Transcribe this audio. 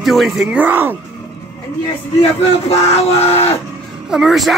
Do anything wrong. And yes, the power! Marisha.